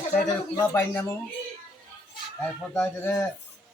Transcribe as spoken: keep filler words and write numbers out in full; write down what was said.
এটা খোলা পাই নামু, এরপর তাই।